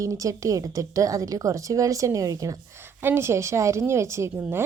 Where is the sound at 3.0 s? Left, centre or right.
Right.